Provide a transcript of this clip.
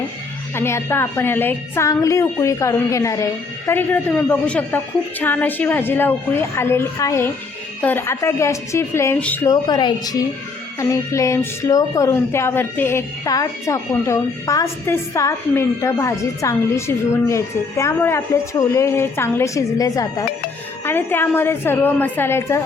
आणि आता आपण याला एक चांगली उकळी काढून घेणार आहे. तर इकडे तुम्ही बघू शकता, खूप छान अशी भाजीला उकळी आलेली आहे. तर आता गॅसची फ्लेम स्लो करायची आणि फ्लेम स्लो करून त्यावरती एक ताट झाकून ठेवून 5 ते 7 मिनटं भाजी चांगली शिजवून घ्यायची. त्यामुळे आपले छोले हे चांगले शिजले जातात आणि त्यामध्ये सर्व मसाल्याचं.